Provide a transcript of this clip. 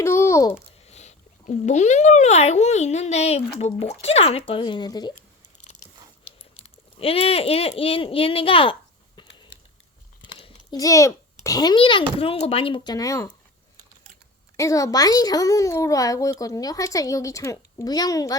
도 먹는 걸로 알고는 있는데 뭐 먹진 않을까요, 얘네들이? 얘네가 이제 뱀이랑 그런 거 많이 먹잖아요. 그래서 많이 잡아먹는 걸로 알고 있거든요. 살짝 여기 물양공간.